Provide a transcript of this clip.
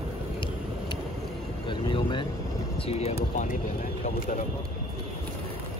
गर्मियों में चिड़िया को पानी देना है, कबूतरों को।